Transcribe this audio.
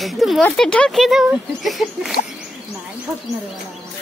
ତୁ ମତେ ଠକିଦବୁ। ନାଇଁ, ଠକିନରେ।